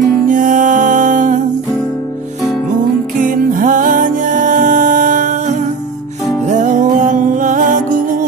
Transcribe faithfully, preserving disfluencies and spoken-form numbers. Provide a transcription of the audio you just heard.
Mungkin hanya lewat lagu.